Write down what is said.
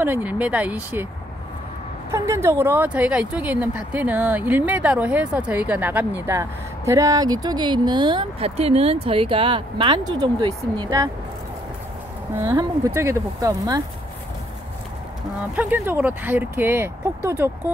는 1m 20. 평균적으로 저희가 이쪽에 있는 밭에는 1m로 해서 저희가 나갑니다. 대략 이쪽에 있는 밭에는 저희가 10,000주 정도 있습니다. 한번 그쪽에도 볼까 엄마? 평균적으로 다 이렇게 폭도 좋고.